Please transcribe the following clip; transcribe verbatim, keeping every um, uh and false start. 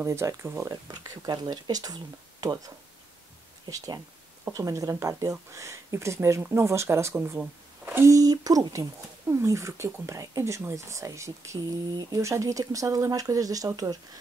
mil e dezoito que eu vou ler, porque eu quero ler este volume todo este ano, ou pelo menos grande parte dele, e por isso mesmo não vou chegar ao segundo volume. E por último, um livro que eu comprei em dois mil e dezasseis e que eu já devia ter começado a ler mais coisas deste autor.